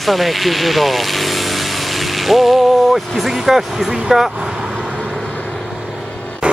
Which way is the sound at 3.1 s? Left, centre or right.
Centre.